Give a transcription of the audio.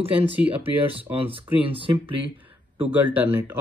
You can see appears on screen. Simply toggle turn it